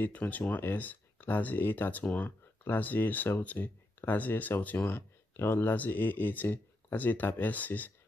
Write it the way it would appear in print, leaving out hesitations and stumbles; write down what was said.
A21s, Galaxy A31, Galaxy A17, Galaxy A71, Galaxy A18, Galaxy Tab S6.